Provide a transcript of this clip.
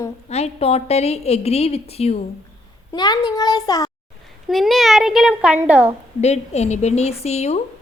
I totally agree with you. ഞാൻ നിങ്ങളെ നിന്നെ ആരെങ്കിലും കണ്ടോ? Did anybody see you?